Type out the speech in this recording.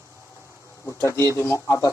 ওটা দিয়ে দেবো আদা।